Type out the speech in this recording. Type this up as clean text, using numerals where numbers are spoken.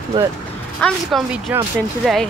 But I'm just gonna be jumping today.